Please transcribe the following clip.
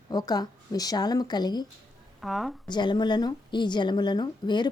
ఒక విశాలము కలిగి ఆ జలములను ఈ జలములను వేరు.